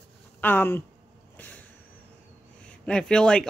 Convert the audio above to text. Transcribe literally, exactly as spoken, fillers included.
Um, I feel like